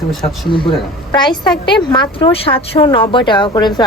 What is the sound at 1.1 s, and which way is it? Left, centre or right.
Speech, centre.